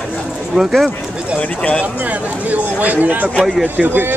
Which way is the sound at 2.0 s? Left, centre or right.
Right.